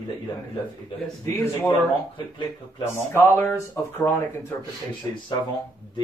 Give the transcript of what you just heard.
Il a dit très clairement, très, très clairement scholars of Quranic interpretation. Ces savants.